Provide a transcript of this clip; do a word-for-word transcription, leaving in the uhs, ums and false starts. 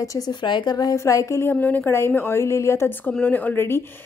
अच्छे से फ्राई करना है। फ्राई के लिए हम लोगों ने कढ़ाई में ऑयल ले लिया था, जिसको हम लोगों ने ऑलरेडी।